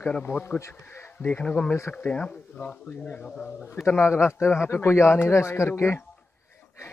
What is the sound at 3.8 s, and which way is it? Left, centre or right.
A man's voice, left.